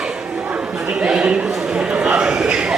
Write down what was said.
माझ्या कलेजने तो कुटुंबाचा बाप आहे.